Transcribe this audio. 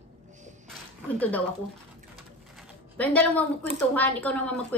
Kwento daw ako. Tayong dalawang magkwentuhan, ikaw naman magkwento.